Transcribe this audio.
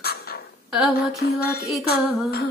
A lucky, lucky girl.